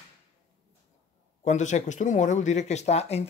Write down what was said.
Quando c'è questo rumore vuol dire che sta entrando.